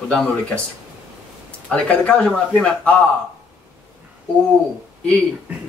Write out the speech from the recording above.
Damu ili kesru. Ali kada kažemo, na primjer, A, U, I,